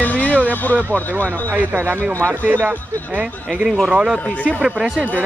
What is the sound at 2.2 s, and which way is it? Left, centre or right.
Speech, right.